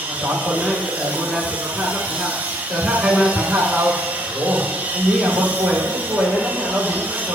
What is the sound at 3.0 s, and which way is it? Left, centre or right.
Speech, right.